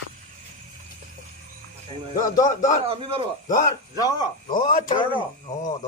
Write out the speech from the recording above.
ধর ধর ধর। আমি ধরবো। ধর। যাও। ধর, ছাড়বি না। ও।